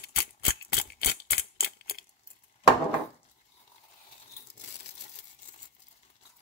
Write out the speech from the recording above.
(no speech)